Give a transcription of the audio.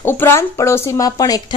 ઉપરાંત પડોશીમાં પણ એકઠા.